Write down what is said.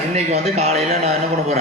இன்னைக்கு வந்து காலையில் நான் என்ன பண்ண போகிறேன்?